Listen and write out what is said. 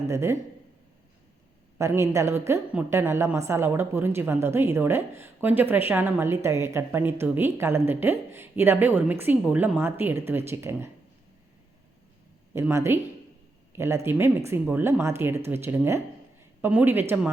இருந்தது. பாருங்கள், இந்த அளவுக்கு முட்டை நல்லா மசாலாவோட பொரிஞ்சு வந்ததும் இதோட கொஞ்சம் ஃப்ரெஷ்ஷான மல்லித்தழையை கட் பண்ணி தூவி கலந்துட்டு இதை அப்படியே ஒரு மிக்சிங் பவுலில் மாற்றி எடுத்து வச்சுக்கோங்க. இது மாதிரி எல்லாத்தையுமே மிக்சிங் பவுலில் மாற்றி எடுத்து வச்சுடுங்க. இப்போ மூடி வச்ச.